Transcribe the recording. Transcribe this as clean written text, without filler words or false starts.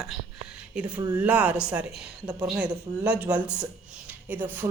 இது ஃபுல்லாக 6 சாரி. இந்த பாருங்க, இது ஃபுல்லாக ஜுவல்ஸ். இது ஃபுல்.